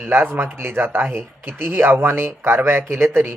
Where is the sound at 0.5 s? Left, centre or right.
Right.